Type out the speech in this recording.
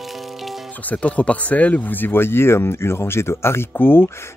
Sur cette autre parcelle, vous y voyez une rangée de haricots.